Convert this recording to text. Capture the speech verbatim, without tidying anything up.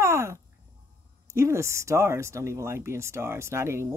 Even the stars don't even like being stars. Not anymore.